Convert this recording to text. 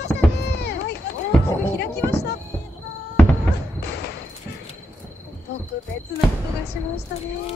はい、大きく開きました。特別な音がしましたね。